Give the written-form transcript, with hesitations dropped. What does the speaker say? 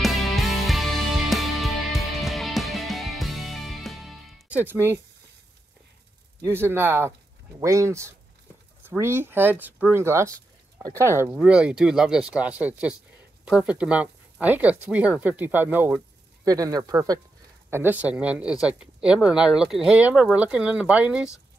It's me using Wayne's Three Heads brewing glass. I kind of really do love this glass. It's just perfect amount. I think a 355 ml would fit in there perfect. And this thing, man, is like, Amber and I are looking. Hey, Amber, we're looking into buying these.